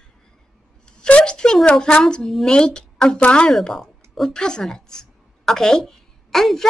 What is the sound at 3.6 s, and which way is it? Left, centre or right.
Speech, centre.